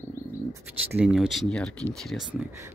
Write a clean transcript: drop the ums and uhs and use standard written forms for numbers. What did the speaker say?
Впечатления очень яркие, интересные.